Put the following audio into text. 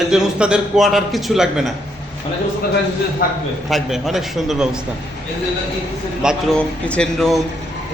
একজন উস্তাদের কোয়ার্টার কিছু লাগবে না, মানে থাকবে। থাকবে, অনেক সুন্দর ব্যবস্থা। Bathroom, kitchen room.